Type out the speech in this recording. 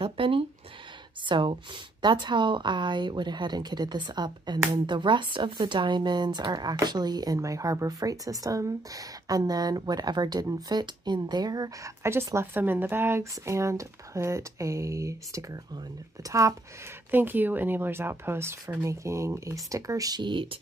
Up any. So that's how I went ahead and kitted this up. And then the rest of the diamonds are actually in my Harbor Freight system. And then whatever didn't fit in there, I just left them in the bags and put a sticker on the top. Thank you, Enablers Outpost, for making a sticker sheet.